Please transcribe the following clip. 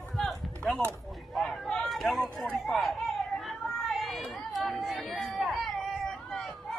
Yellow 45. Yellow 45.